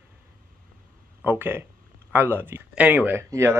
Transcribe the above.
Okay. I love you. Anyway, yeah,